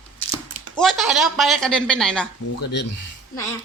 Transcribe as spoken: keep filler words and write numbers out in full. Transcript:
โอ้ยตายแล้วไปกระเด็นไปไหนล่ะ หมูกระเด็น ไหนอะ